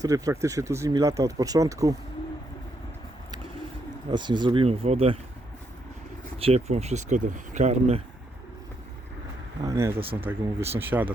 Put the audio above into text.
Który praktycznie tu z nimi lata od początku. Teraz im zrobimy wodę ciepłą, wszystko do karmy. A nie, to są, tak jak mówię, sąsiada.